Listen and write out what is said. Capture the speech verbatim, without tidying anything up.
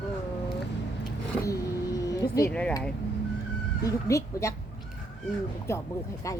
เออ อี ลูก สีหลาย อีลูกดิกบ่จักอืมไปจอบเบิ่งไข่ไก่